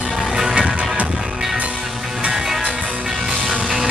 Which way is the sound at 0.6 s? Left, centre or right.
Right.